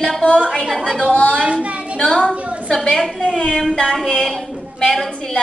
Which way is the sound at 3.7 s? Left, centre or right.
Centre.